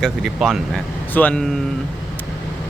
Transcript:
ก็คือนิปปอนนะส่วน